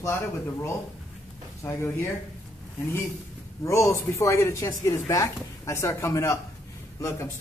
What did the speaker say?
Omoplata with the roll. So I go here, and he rolls. Before I get a chance to get his back, I start coming up. Look, I'm